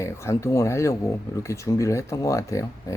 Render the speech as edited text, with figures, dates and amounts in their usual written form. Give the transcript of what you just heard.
관통을 하려고 이렇게 준비를 했던 것 같아요.